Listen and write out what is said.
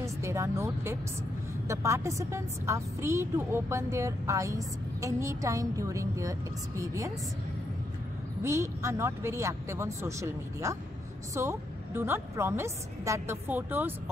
There are no tips. The participants are free to open their eyes anytime during their experience. We are not very active on social media, so do not promise that the photos.